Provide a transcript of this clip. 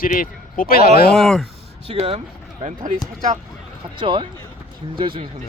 확실히 못 빼달라요. 지금 멘탈이 살짝 갔죠? 김재준 선수.